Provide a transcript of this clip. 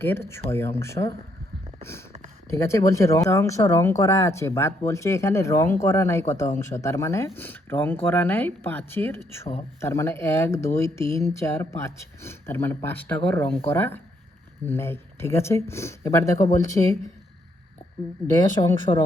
এর 6 অংশ, ঠিক আছে। বলছে রং অংশ রং করা আছে, বাদ বলছে এখানে রং করা নাই কত অংশ, তার মানে রং করা নাই 5-এর 6, তার মানে 1 2 3 4 5, তার মানে 5টা ঘর রং করা নেই, ঠিক আছে। এবার দেখো বলছে ড্যাশ অংশ রং।